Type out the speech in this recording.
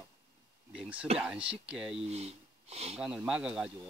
냉습에 안 식게 이 공간을 막아 가지고.